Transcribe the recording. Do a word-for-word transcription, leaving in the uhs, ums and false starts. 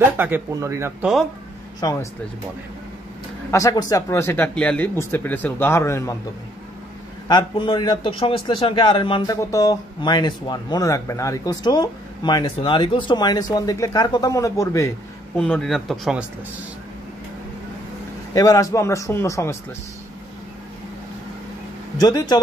তাকে পূর্ণ ঋণাত্মক সংশ্লেষ বলে। আশা করছি আপনারা সেটা ক্লিয়ারলি বুঝতে পেরেছেন উদাহরণের মাধ্যমে। আর পূর্ণ ঋণাত্মক সংশ্লেষণকে আর এর মানটা কত? Minus one. মনে রাখবেন, R equals to minus one. R equals to minus one দেখলে কার কথা মনে পড়বে? পূর্ণ ঋণাত্মক সংশ্লেষ। এবার আসবো আমরা শূন্য সংশ্লেষ। যদি চল।